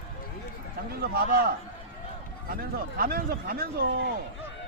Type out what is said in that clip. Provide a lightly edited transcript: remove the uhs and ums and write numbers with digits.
장준서 봐봐. 가면서 가면서 가면서.